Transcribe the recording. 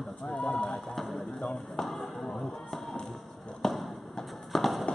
Dans la calme, dans la détente.